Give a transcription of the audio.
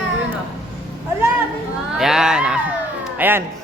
Ayan, ah. Ayan.